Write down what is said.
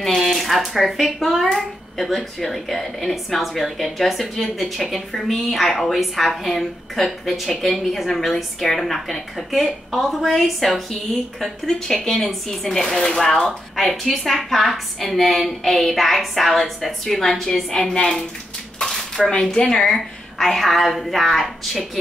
And then a Perfect Bar. It looks really good and it smells really good. Joseph did the chicken for me. I always have him cook the chicken because I'm really scared I'm not gonna cook it all the way. So he cooked the chicken and seasoned it really well. I have 2 snack packs and then a bag salad, so that's 3 lunches. And then for my dinner, I have that